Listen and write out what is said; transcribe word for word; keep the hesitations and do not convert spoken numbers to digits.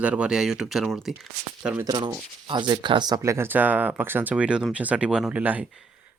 दरबार या यूट्यूब चॅनलवरती. तर मित्रांनो, आज एक खास आपल्या घरच्या पक्ष्यांचा व्हिडिओ तुमच्यासाठी बनवलेला आहे.